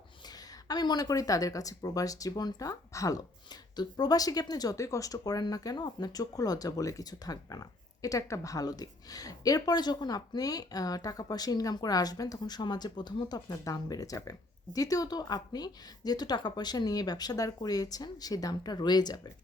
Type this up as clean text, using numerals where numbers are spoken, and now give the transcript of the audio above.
আমি মনে করি তাদের কাছে প্রবাস জীবনটা ভালো। তো প্রবাসে গিয়ে আপনি যতই কষ্ট করেন না কেন, আপনার চক্ষু লজ্জা বলে কিছু থাকবে না। এটা একটা ভালো দিক। এরপরে যখন আপনি টাকা পয়সা ইনকাম করে আসবেন, তখন সমাজে প্রথমত আপনার দাম বেড়ে যাবে। দ্বিতীয়ত, আপনি যেহেতু টাকা পয়সা নিয়ে ব্যবসা দাঁড় করিয়েছেন, সেই দামটা রয়ে যাবে।